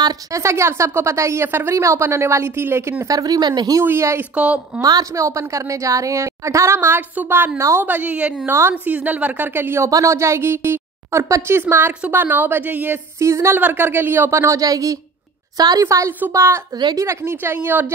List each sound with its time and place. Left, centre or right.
0.3 s a woman's voice: right
3.1 s speech: right
3.8 s a woman's voice: right
4.4 s a woman's voice: centre
4.8 s a woman's voice: right
9.8 s a woman's voice: right
13.2 s a woman's voice: right
13.6 s a woman's voice: right
15.8 s a woman's voice: right